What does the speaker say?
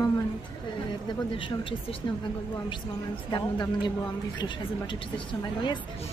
Moment w The Body Shop, czy jest coś nowego, byłam przez moment, dawno, dawno nie byłam w Yves Rocher, zobaczyć, czy coś nowego jest.